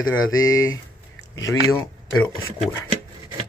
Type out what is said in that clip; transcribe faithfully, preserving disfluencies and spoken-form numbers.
Piedra de río, pero oscura.